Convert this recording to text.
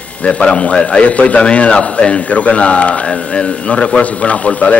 Para mujer. Ahí estoy también creo que no recuerdo si fue en la Fortaleza.